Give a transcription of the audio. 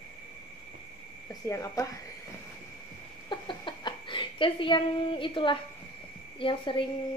Kasih yang apa? Kasih yang itulah yang sering.